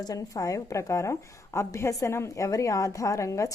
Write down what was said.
2005 ప్రకారం అభ్యసనం ఎవరి ఆధారంగా?